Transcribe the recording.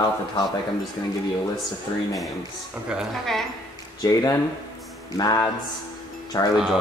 About the topic, I'm just going to give you a list of three names. Okay. Okay. Jaden, Mads, Charlie.